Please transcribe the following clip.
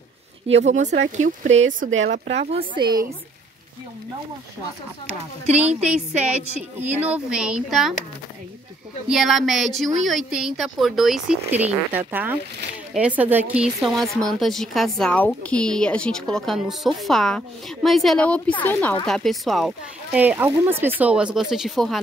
E eu vou mostrar aqui o preço dela pra vocês. R$ 37,90. E ela mede 1,80 por 2,30, tá? Essa daqui são as mantas de casal que a gente coloca no sofá, mas ela é opcional, tá, pessoal? Algumas pessoas gostam de forrar.